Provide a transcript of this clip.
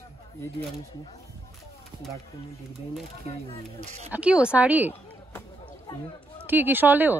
यदि आउनुहोस् न, दाग पनि देख्दैन, केही हुँदैन। के हो साडी? के सलै हो?